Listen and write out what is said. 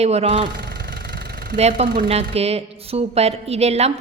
உரம், வேப்பம் புண்ணாக்கு, சூப்பர் இதெல்லாம்.